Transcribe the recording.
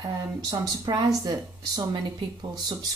So I'm surprised that so many people subscribe.